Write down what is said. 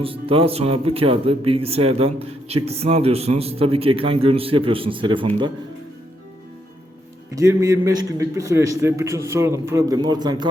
Daha sonra bu kağıdı bilgisayardan çıktısını alıyorsunuz. Tabii ki ekran görüntüsü yapıyorsunuz telefonda. 20-25 günlük bir süreçte bütün sorunun problemi ortadan